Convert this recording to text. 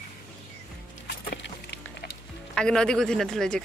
ଆଗେ ନଦୀ ଗୁଧି ନଥିଲେ ଯେ।